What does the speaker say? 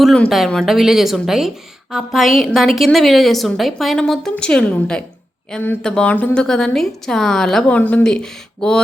ఊర్లు ఉంటాయి అన్నమాట, విలేజెస్ ఉంటాయి. దాని కింద విలేజెస్ ఉంటాయి, పైన మొత్తం చేనులు ఉంటాయి. ఎంత బాగుంటుందో కదండి, చాలా బాగుంటుంది.